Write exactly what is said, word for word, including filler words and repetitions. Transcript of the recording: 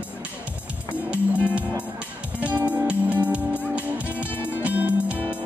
(no speech)